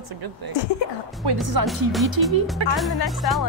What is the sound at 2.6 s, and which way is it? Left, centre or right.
Speech, right.